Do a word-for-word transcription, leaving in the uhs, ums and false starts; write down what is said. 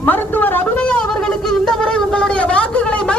மருத்துவர் அபிநயா அவர்களுக்கு இந்த முறை உங்களுடைய வாக்குகளை.